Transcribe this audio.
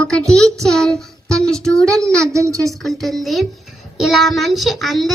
ఒక టీచర్ తన స్టూడెంట్ని అర్థం చేసుకుంటుంది. ఇలా మనిషి అందరి.